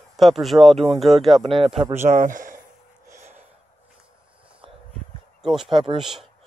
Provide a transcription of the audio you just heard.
Peppers are all doing good. Got banana peppers on. Ghost peppers.